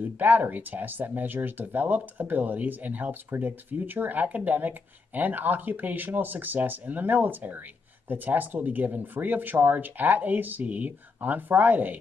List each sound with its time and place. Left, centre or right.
0.2 s speech: right